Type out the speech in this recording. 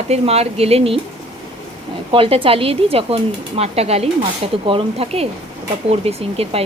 ভাতের মার গেলে নিই, কলটা চালিয়ে দিই, যখন মারটা গালি, মারটা তো গরম থাকে, ওটা পড়বে সিঙ্কের পাইপ।